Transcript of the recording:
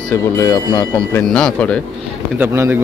বলে আপনার কমপ্লেন না করে, কিন্তু আপনারা দেখবেন।